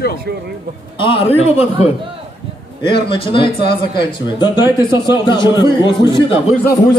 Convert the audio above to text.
А, рыба подходит. Р начинается, А заканчивается. Да дай ты сосал, Да, вот вы, мужчина, вы завтра.